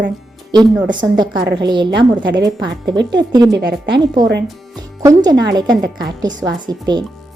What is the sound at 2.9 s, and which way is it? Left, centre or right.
Speech, right.